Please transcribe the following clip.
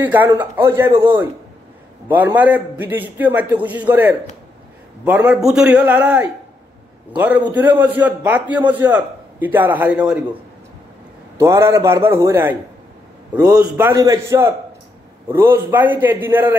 Kanun ói zaibo goi. Bormare bidecittú maitto kucíc gorér. Bormar bútore yó lorai. Góror bútore yó mosiyot, baáttu yó mosiyot. Ite ar hári no faribó. Tuáñrare barbar hoóir añí. Roz báñgi baiccót, roz báñgite din ar